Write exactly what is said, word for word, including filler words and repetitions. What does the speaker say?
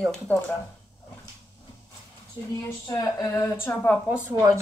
Dobra. Czyli jeszcze e, trzeba posłodzić.